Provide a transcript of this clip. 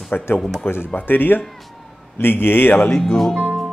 Vai ter alguma coisa de bateria. Liguei, ela ligou.